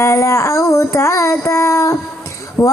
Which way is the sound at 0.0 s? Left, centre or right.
Left.